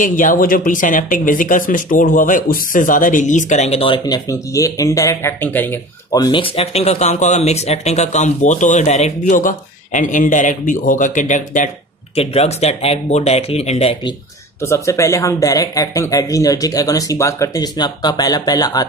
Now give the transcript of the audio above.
या वो जो प्रीसाइनेप्टिक वेसिकल्स में स्टोर हुआ हुआ है उससे ज़्यादा रिलीज कराएंगे नॉरएपिनेफ्रिन की, ये इनडायरेक्ट एक्टिंग करेंगे। और मिक्स्ड एक्टिंग का काम क्या होगा? मिक्स्ड एक्टिंग का काम बोथ होगा, डायरेक्ट भी होगा एंड इनडायरेक्ट भी होगा, कि drugs that act both directly and indirectly। तो सबसे पहले हम direct acting adrenergic agonist की बात करते हैं, जिसमें आपका पहला पहला आता